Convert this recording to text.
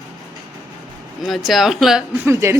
എന്നുവെച്ചാൽ അവള്.